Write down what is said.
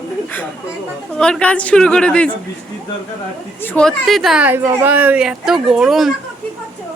ওর কাজ শুরু করে দিয়েছে। সত্যি তাই বাবা, এত গরম।